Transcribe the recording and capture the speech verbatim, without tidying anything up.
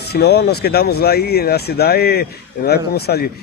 Si no, nos quedamos lá aí na cidade e não hay como salir.